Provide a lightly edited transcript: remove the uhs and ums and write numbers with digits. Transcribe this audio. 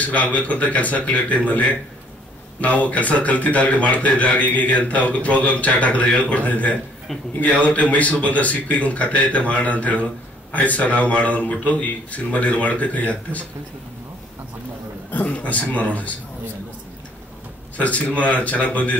ಆಗ್ಬೇಕು ಅಂತ ಕೆಲಸ ಕಲಿಯೋ ಟೈಮಲ್ಲಿ ನಾವು ಕೆಲಸ ಕಲ್ತಿದ್ದಾಗಲೇ ಮಾಡ್ತಾ ಇದ್ದೆ, ಹಾಗೆ ಹೀಗೆ ಅಂತ ಅವ್ರಿಗೆ ಪ್ರೋಗ್ರಾಮ್ ಚಾಟ್ ಹಾಕಿದ್ರೆ ಹೇಳ್ಕೊಡ್ತಾ ಇದ್ದೆ. ಹಿಂಗೆ ಯಾವ್ದೋ ಟೈಮ್ ಮೈಸೂರು ಬಂದ ಸಿಕ್ಕು, ಈಗ ಒಂದು ಕತೆ ಐತೆ ಮಾಡೋಣ ಅಂತ ಹೇಳಿದ್ರು. ಆಯ್ತು ಸರ್ ನಾವು ಮಾಡೋಣ ಅಂದ್ಬಿಟ್ಟು ಈ ಸಿನಿಮಾ ನಿರ್ಮಾಣಕ್ಕೆ ಕೈ ಹಾಕ್ತೇವೆ ಸರ್. ಸಿನಿಮಾ ನೋಡಿದೆ sir. Sir cinema ಚೆನ್ನಾಗಿ ಬಂದಿದೆ.